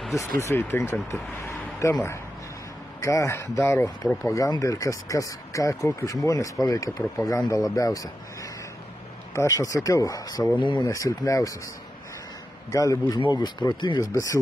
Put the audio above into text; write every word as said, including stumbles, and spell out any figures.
Diskusijai tinkanti tema. Ką daro propaganda ir kas, kas, ką, kokius žmonės paveikia propaganda labiausia. Ta aš atsakiau savo nuomonę: silpniausius. Gali būt žmogus protingas, bet